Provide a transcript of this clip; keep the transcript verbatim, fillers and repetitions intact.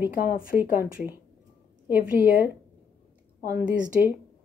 Become a free country. Every year on this day.